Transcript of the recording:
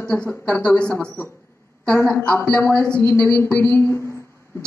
कर्तव्य समजतो, कारण आपल्यामुळेच ही नवीन पिढी.